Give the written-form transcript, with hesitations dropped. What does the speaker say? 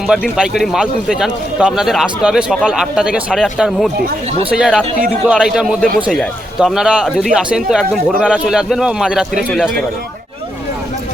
সোমবার দিন পাইকারি মাল তুলতে চান তো আপনাদের আসতে হবে সকাল 8টা থেকে 8:30টার মধ্যে। বসে যায় রাত্রি 2টো 2:30টার মধ্যে বসে যায়। তো আপনারা যদি আসেন তো একদম ভোরবেলা চলে আসবেন বা মাঝরাত্রিরে চলে আসতে পারেন।